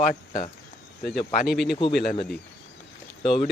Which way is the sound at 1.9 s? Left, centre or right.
Left.